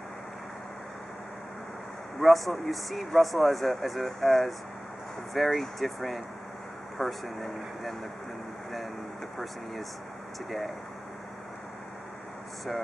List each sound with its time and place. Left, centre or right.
2.1 s speech: centre